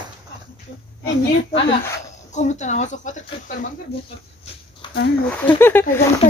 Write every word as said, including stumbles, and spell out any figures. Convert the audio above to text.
Не, ана комнатадан ауыз оқып жатыр, кіріп бармаңдар, болып.